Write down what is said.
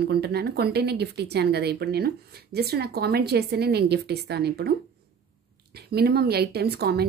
అనుకుంటున్నాను. కొంటేనే గిఫ్ట్ ఇచ్చాను కదా. ఇప్పుడు నేను జస్ట్ నాకు కామెంట్ చేస్తేనే నేను గిఫ్ట్ ఇస్తాను. ఇప్పుడు minimum 8 times comment.